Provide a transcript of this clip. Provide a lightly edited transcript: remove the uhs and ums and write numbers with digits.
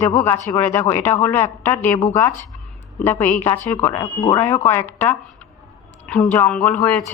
দেবো গাছে গোড়ায়। দেখো এটা হলো একটা লেবু গাছ। দেখো এই গাছের গোড়ায়ও কয়েকটা জঙ্গল হয়েছে।